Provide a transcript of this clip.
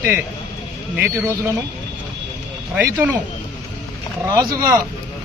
నేటి రోజులను రైతును రాజుగా.